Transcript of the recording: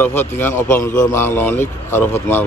Arafat degan opamiz bor, Marg'ilonlik Arafat.